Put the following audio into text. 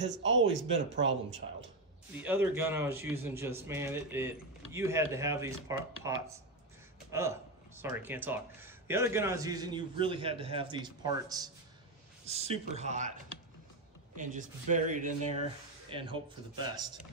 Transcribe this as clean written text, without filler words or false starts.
Has always been a problem child. The other gun I was using, just, man, you had to have these pots. Sorry, can't talk. The other gun I was using, you really had to have these parts super hot and just buried in there and hope for the best.